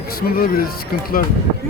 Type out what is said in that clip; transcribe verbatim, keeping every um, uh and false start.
Kısmında da biraz sıkıntılar.